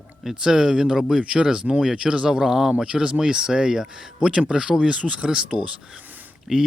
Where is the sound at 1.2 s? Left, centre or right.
Right.